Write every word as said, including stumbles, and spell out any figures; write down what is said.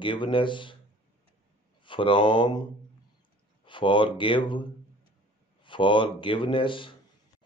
Forgiveness, from, forgive, forgiveness.